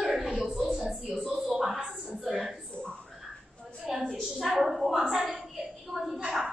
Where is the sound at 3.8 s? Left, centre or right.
Centre.